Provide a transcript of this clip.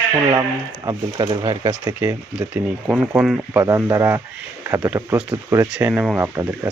শুনলাম আব্দুল কাদের ভাইয়ের কাছ থেকে যে তিনি কোন কোন উপাদান দ্বারা খাদ্যটা প্রস্তুত করেছেন এবং আপনাদের কাছ।